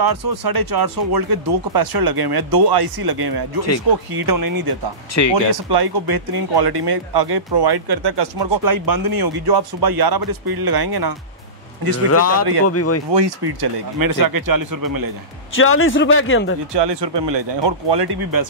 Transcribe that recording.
400 450 volt के दो capacitor लगे हुए हैं, दो आईसी लगे हुए हैं जो इसको हीट होने नहीं देता। और ये सप्लाई को बेहतरीन क्वालिटी में आगे प्रोवाइड करता है कस्टमर को। सप्लाई बंद नहीं होगी। जो आप सुबह 11 बजे स्पीड लगाएंगे ना, जिस स्पीड रात को भी वही स्पीड चलेगी। मेरे से आके 40 रुपए में ले जाएं। 40 रुपए के अंदर ये 40 रुपए में ले जाएं और क्वालिटी भी बेस्ट।